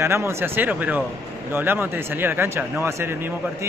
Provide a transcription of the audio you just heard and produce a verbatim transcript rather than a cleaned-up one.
Ganamos once a cero, pero lo hablamos antes de salir a la cancha, no va a ser el mismo partido.